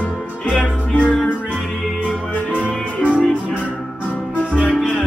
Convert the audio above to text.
If you're ready when he returns, second.